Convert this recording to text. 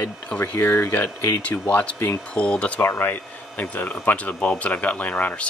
Over here, you got 82 watts being pulled. That's about right. I think a bunch of the bulbs that I've got laying around are